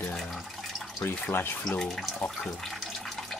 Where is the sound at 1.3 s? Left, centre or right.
Left.